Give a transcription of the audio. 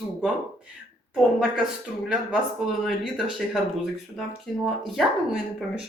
Сугом. Повна каструля, 2,5 літра, ще й гарбузик сюди вкинула. Я думаю, не помішає.